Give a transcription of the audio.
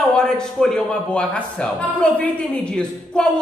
Hora de escolher uma boa ração. Aproveita e me diz qual